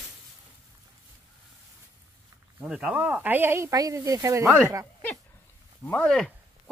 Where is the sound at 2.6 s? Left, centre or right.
Centre; by 3.7 s right.